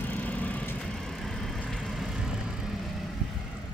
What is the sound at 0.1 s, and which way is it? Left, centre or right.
Vehicle, centre.